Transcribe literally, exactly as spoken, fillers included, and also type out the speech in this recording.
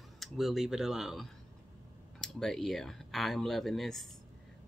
We'll leave it alone. But yeah, I am loving this.